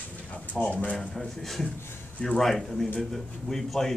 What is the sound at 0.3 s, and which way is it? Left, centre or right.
Speech, left.